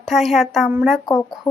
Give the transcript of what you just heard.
হ্যাঁ, তা আমরা কখন।